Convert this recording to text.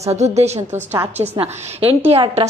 సదుద్దేశంతో స్టార్ట్ చేసిన ఎన్టీఆర్ ట్రస్ట్.